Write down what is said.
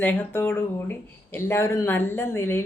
സ്നേഹത്തോടു കൂടി എല്ലാവരും നല്ല നിലയിൽ.